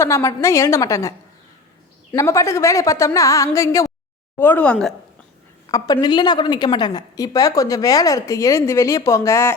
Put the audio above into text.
சொன்னால் மட்டும்தான் எழுந்த மாட்டாங்க. நம்ம பாட்டுக்கு வேலையை பார்த்தோம்னா அங்கே இங்கே ஓடுவாங்க. அப்போ நில்லுனா கூட நிற்க மாட்டாங்க. இப்போ கொஞ்சம் வேலை இருக்குது, எழுந்து வெளியே போங்க.